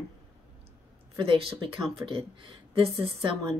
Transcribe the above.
For they shall be comforted. This is someone